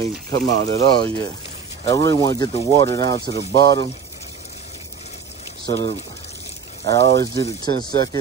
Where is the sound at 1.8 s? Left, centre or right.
Centre.